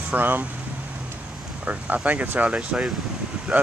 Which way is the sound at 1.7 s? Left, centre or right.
Right.